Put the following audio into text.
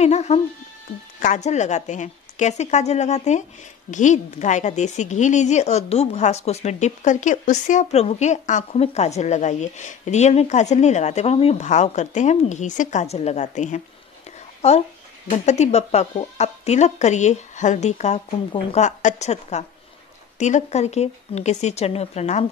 ना हम काजल लगाते हैं। कैसे काजल लगाते हैं? घी, गाय का देसी घी लीजिए और दूब घास को उसमें डिप करके उससे आप प्रभु के आंखों में काजल लगाइए। रियल में काजल नहीं लगाते, पर हम ये भाव करते हैं, हम घी से काजल लगाते हैं। और गणपति बप्पा को आप तिलक करिए, हल्दी का, कुमकुम का, अच्छत का तिलक करके उनके श्री चरणों में प्रणाम।